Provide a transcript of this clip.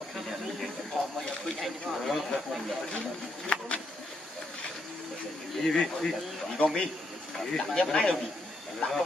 Đi con đi. Đặt dép này rồi.